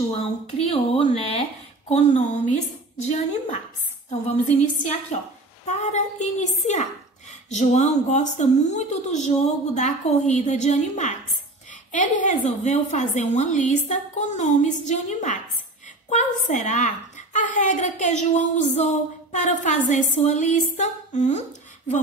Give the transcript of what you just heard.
João criou, né, com nomes de animais. Então, vamos iniciar aqui, ó. Para iniciar. João gosta muito do jogo da corrida de animais. Ele resolveu fazer uma lista com nomes de animais. Qual será a regra que João usou para fazer sua lista?